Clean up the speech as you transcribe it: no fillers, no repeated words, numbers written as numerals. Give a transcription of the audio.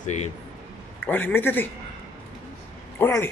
Sí. Órale, métete. Órale.